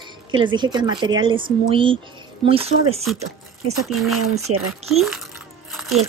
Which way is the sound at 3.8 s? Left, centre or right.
Centre.